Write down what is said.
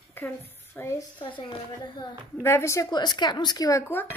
Creme fraiche dressing, eller hvad det hedder. Hvad hvis jeg går ud og skærer nogle skiver agurk?